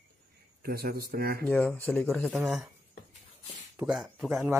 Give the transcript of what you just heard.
21,5. Yo, 21,5. Bukaan.